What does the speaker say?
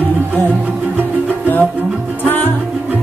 Welcome time.